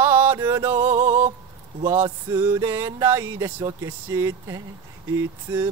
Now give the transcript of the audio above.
るの。忘れないでしょ決していつ。